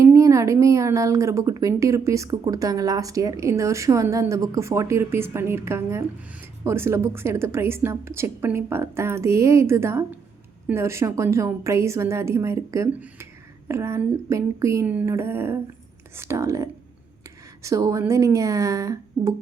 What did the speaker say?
Indian அடிமையானால்ங்கிற book 20 ருபீஸ்க்கு கொடுத்தாங்க last year. இந்த வருஷம் வந்து அந்த புக்கு 40 ருபீஸ் பண்ணியிருக்காங்க. ஒரு சில புக்ஸ் எடுத்து ப்ரைஸ் நான் செக் பண்ணி பார்த்தேன், அதே இது தான். இந்த வருஷம் கொஞ்சம் ப்ரைஸ் வந்து அதிகமாக இருக்குது. Run பென்குயினோட stall. ஸோ வந்து நீங்கள் புக்.